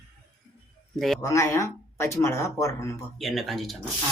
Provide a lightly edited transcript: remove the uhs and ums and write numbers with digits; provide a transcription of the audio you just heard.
இந்த வெங்காயம் பச்சை மிளகா போடுறோம் நம்ம. எண்ணெய் காஞ்சிச்சாமா?